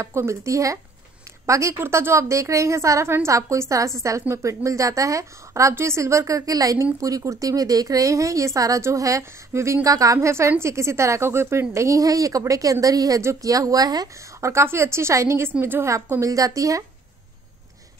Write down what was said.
आपको मिलती है। बाकी कुर्ता जो आप देख रहे हैं सारा फ्रेंड्स आपको इस तरह से सेल्फ में प्रिंट मिल जाता है। और आप जो सिल्वर कलर की लाइनिंग पूरी कुर्ती में देख रहे हैं ये सारा जो है विविंग का काम है फ्रेंड्स, ये किसी तरह का कोई प्रिंट नहीं है, ये कपड़े के अंदर ही है जो किया हुआ है और काफी अच्छी शाइनिंग इसमें जो है आपको मिल जाती है।